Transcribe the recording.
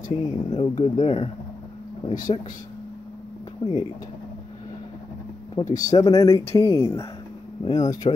No good there. 26, 28, 27 and 18. Well, let's try.